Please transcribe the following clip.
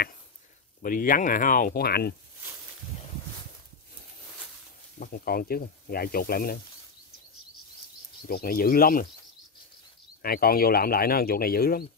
Bị gắn à không, hổ hành. Bắt con con trước, gài chuột lại mới nữa. Chuột này dữ lắm nè. Hai con vô làm lại nó, chuột này dữ lắm.